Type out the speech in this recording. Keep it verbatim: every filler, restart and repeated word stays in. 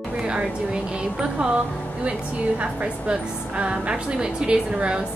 We are doing a book haul. We went to Half Price Books. Um, actually went two days in a row.